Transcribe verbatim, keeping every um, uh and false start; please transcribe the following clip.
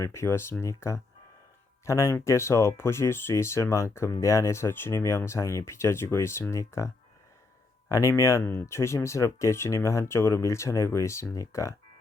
비웠습니까? 하나님께서 보실 수 있을 만큼 내 안에서 주님의 형상이 빚어지고 있습니까? 아니면 조심스럽게 주님을 한쪽으로 밀쳐내고 있습니까?